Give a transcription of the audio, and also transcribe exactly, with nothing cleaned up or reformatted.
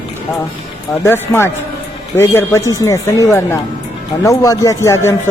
અ, દસ પાંચ બે હજાર પચીસને શનિવારના નવ વાગ્યાથી આ કેમ્પ.